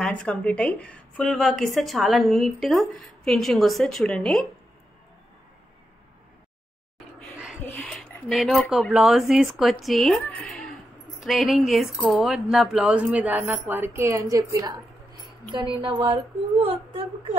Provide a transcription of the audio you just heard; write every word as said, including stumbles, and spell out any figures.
Hands complete అయ్యి full work ఇస్తే చాలా నీట్గా ఫినిషింగ్ వస్తుంది చూడండి. నేను ఒక బ్లౌజ్ తీసుకొచ్చి ట్రైనింగ్ చేసుకో నా బ్లౌజ్ మీద నాకు వర్కే అని చెప్పిన, కానీ నా వర్క్ మొత్తం.